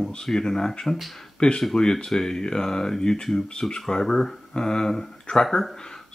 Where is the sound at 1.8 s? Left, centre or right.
Centre.